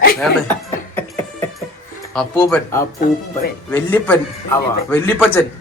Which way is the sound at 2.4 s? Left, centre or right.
Centre.